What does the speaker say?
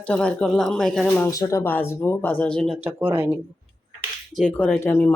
একটা বার করলাম, এখানে মাংসটা ভাজবো, ভাজার জন্য একটা কড়াই নিব, যে কড়াইটা আমি।